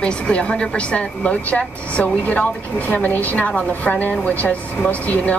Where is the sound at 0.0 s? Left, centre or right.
Left.